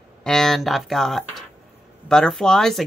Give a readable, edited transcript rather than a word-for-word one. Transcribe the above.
And I've got butterflies.